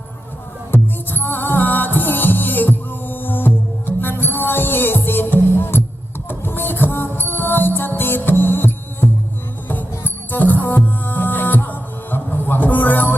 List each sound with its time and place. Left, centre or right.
0.7 s music: left